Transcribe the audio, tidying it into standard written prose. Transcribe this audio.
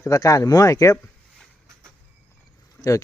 ตะกร้านี่ มวยเก็บ เออ